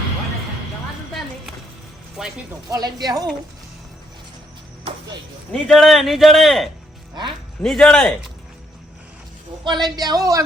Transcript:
જવાનું છે ને, કોઈથી ધોકો લઈને બેહું. ની જડે, ની જડે. હા. ની જડે. ધોકો લઈને બેહું.